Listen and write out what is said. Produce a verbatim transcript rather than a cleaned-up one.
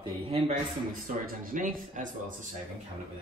The hand basin with storage underneath, as well as the shaving cabinet with